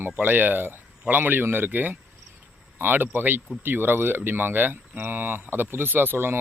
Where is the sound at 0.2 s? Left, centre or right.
Right.